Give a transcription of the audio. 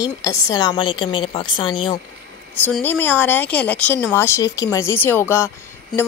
अस्सलाम वालेकुम मेरे पाकिस्तानियों। सुनने में आ रहा है कि इलेक्शन नवाज़ शरीफ की मर्ज़ी से होगा।